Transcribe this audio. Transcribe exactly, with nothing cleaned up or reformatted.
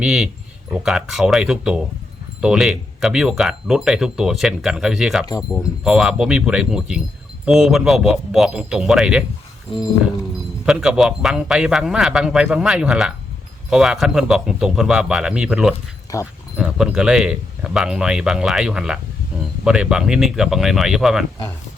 มีโอกาสเข้าได้ทุกตัว ตัวเลขก็มีโอกาสลดได้ทุกตัวเช่นกันครับพี่ซี่ครับ ครับผม เพราะว่าบ่มีผู้ใดฮู้จริง ปู่เพิ่นเว้าบอกบอกตรงๆบ่ได้เด้ อืม เพิ่นก็บอกบังไปบังมาบังไปบังมาอยู่หั่นล่ะเพราะว่าคันเพิ่นบอกตรงๆเพิ่นว่าบารมีเพิ่นลด ครับ เออเพิ่นก็เลยบังหน่อยบังหลายอยู่หั่นล่ะอืมบ่ได้บังนิดๆกับบังหน่อยๆอยู่เพราะมัน อ่า